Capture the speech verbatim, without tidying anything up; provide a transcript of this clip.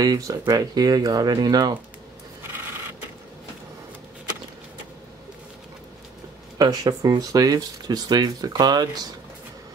Sleeves like right here, you already know. Urshifu sleeves, two sleeves the cards.